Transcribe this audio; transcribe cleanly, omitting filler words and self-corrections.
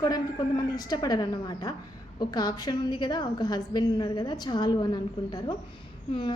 కొంతమంది ఇష్టపడరు అన్నమాట. ఒక ఆప్షన్ ఉంది కదా, ఒక హస్బెండ్ ఉన్నారు కదా చాలు అని అనుకుంటారు.